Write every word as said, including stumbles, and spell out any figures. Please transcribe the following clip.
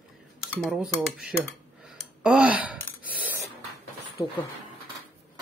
С мороза вообще. Ах! Столько.